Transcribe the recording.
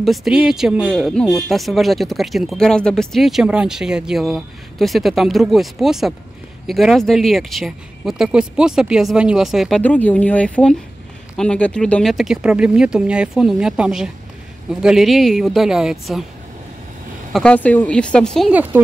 Быстрее, чем, ну, вот освобождать эту картинку, гораздо быстрее, чем раньше я делала. То есть это там другой способ и гораздо легче. Вот такой способ, я звонила своей подруге, у нее iPhone. Она говорит: Люда, у меня таких проблем нет, у меня iPhone, у меня там же в галерее и удаляется. Оказывается, и в Самсунгах тоже.